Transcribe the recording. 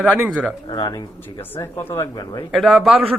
Running জোড়া। Running, ঠিক আছে। কত রাখবেন ভাই? এটা 1200।